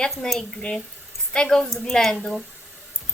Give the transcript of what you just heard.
Świetnej gry z tego względu.